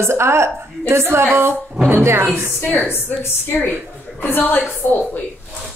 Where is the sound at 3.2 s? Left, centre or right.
Left.